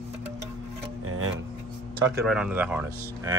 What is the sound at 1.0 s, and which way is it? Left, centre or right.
Music, right.